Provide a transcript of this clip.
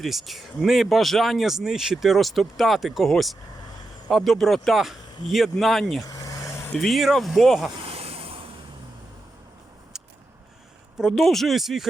Не бажання знищити, розтоптати когось, а доброта, єднання, віра в Бога. Продовжую свій.